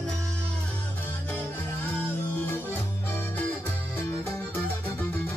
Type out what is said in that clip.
El arado.